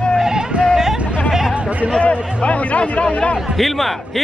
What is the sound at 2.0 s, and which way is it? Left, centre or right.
Speech, left.